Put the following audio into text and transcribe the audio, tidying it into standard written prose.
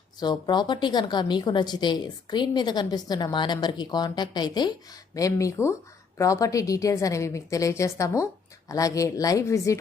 So property కనుక మీకు నచ్చితే స్క్రీన్ మీద కనిపిస్తున్న మా నెంబర్కి కాంటాక్ట్ అయితే మేము మీకు ప్రాపర్టీ డీటెయిల్స్ అనేవి మీకు తెలియజేస్తాము. అలాగే లైవ్ విజిట్.